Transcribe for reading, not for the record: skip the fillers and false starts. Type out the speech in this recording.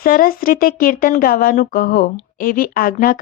સરસ રીતે કીર્તન ગાવાનું કહો એવી આજ્ઞા.